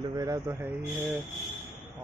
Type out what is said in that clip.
Aloe vera तो है ही है।